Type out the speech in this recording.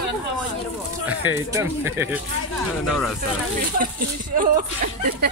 Itame. Nawe urasa.